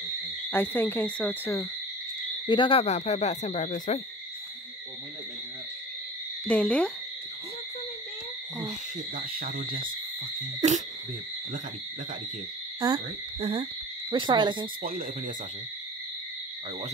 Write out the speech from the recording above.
I thinking so too. We don't got vampire bats in Barbados, right? Oh, my light like that. Down there? Oh shit, that shadow just fucking babe, look at the cave. Huh? Right? Uh-huh. Which part looking? Spot you look up in there, Sasha. Alright, watch.